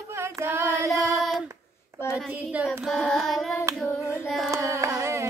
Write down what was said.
जाला पतित बाला झोला।